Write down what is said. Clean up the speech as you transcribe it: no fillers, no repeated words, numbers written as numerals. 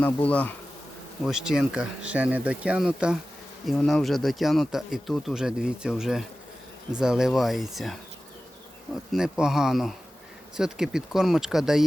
Вона була вощинка ще не дотягнута, і вона вже дотягнута, і тут вже, дивіться, вже заливається. От непогано. Все-таки підкормочка дає.